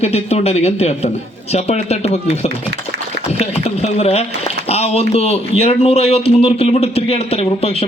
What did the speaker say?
ನೋಡಿ ನನಗೆ ಅಂತ ಹೇಳ್ತಾನೆ. ಚಪ್ಪಾಳೆ ತಟ್ಟಬೇಕು ನೀವು ಅದಕ್ಕೆ. ಯಾಕಂತಂದ್ರೆ ಆ ಒಂದು 250-300 ಕಿಲೋಮೀಟರ್ ತಿರುಗಾಡ್ತಾರೆ ವಿರೂಪಾಕ್ಷ.